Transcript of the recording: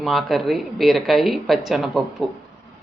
మా కర్రీ బీరకాయ పచ్చెనపప్పు.